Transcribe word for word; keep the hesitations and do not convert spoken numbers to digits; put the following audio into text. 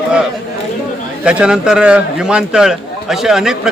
त्याच्यानंतर विमानतळ असे अनेक.